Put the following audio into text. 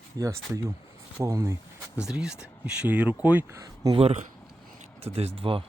Я стою в повний зріст і ще й рукою вверх. Це десь 2.